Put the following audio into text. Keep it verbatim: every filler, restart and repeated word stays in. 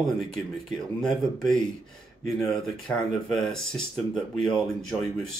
Than a gimmick. It'll never be, you know, the kind of uh, system that we all enjoy with.